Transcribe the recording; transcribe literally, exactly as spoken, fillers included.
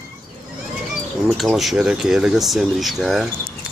ئەمە کەڵە شێرەکەیە لەگەڵ سێ مریشکایە.